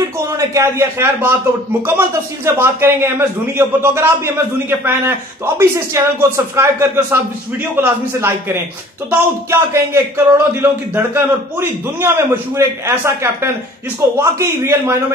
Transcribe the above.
को उन्होंने कह दिया खैर बात, तो मुकम्मल तफसील से बात करेंगे MS Dhoni के ऊपर। तो अगर आप भी MS Dhoni के फैन हैं तो अभी से इस चैनल को सब्सक्राइब करके साथ इस वीडियो को लाजमी से लाइक करें। तो दाऊद क्या कहेंगे, करोड़ों दिलों की धड़कन और पूरी दुनिया में मशहूर एक ऐसा कैप्टन जिसको वाकई रियल मायनों में।